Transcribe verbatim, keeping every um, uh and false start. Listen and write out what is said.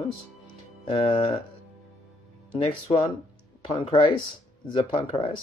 Next one, pancreas. The pancreas.